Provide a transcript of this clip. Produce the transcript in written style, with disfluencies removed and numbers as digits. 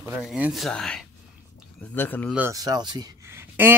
Put her inside. It's looking a little saucy. And